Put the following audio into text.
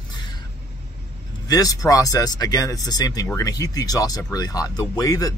This process, again, it's the same thing. We're going to heat the exhaust up really hot. The way that